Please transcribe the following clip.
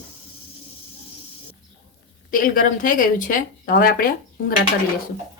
તેલ ગરમ થઈ ગયું છે, તો હવે આપણે ભૂંગળા તળી લઈશું.